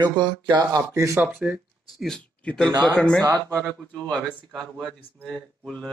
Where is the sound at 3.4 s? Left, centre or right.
Right.